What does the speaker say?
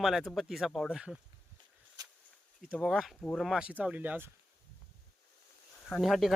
म्हणायचं बत्तीसा पावडर. इथं बघा, पूर्ण माशी चावलेली आज. आणि ह्या ठिकाणी.